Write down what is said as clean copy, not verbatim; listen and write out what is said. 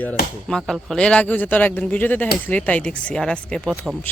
মাকাল ফল। এর আগেও যে তোর একদিন ভিডিওতে দেখাইছিলি তাই দেখছি, আর আজকে প্রথম।